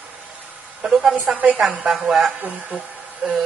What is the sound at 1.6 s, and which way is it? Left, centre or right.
Speech, centre.